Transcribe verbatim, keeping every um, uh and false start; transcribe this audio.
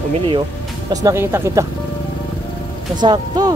Pumili oh. Tapos nakita kita. Nasakto.